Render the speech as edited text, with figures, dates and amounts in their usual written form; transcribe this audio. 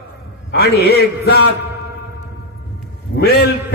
आणि एक जात मिळेल.